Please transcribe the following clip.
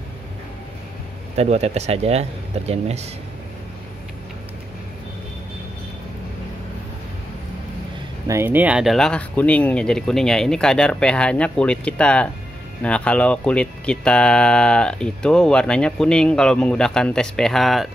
Kita 2 tetes saja deterjen mesh. Nah, ini adalah kuning ya, jadi kuning ya. Ini kadar pH-nya kulit kita. Nah, kalau kulit kita itu warnanya kuning kalau menggunakan tes pH.